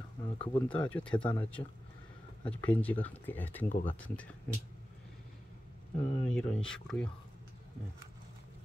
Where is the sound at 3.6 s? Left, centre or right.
Left.